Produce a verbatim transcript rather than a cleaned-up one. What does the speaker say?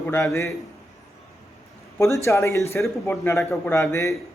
கூடாது. பொதுச்சாலையில் செருப்பு போட்டு நடக்கக்கூடாது.